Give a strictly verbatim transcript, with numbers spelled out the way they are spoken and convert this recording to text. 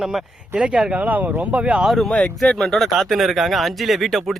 நம்ம இலக்கியா இருக்காங்களோ அவங்க ரொம்பவே ஆர்வமா எக்ஸைட்மெண்ட்டோட காத்துன்னு இருக்காங்க. அஞ்சலியை வீட்டை பிடிச்சி.